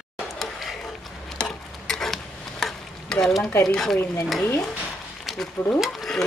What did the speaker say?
బెల్లం కరిగిపోయిందండి. ఇప్పుడు.